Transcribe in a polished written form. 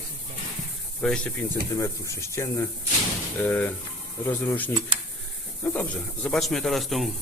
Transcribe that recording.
25 cm sześcienny, rozrusznik. No dobrze, zobaczmy teraz tą